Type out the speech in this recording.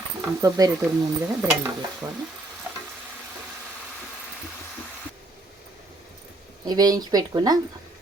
కొబ్బరి తురుము ఉంది కదా, గ్రైండ్ చేసుకోవాలి. ఇవి వేయించి పెట్టుకున్న.